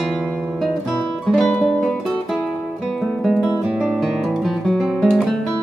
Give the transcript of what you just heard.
(no speech)